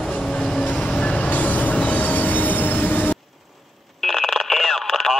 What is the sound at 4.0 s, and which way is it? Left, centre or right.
Radio, centre.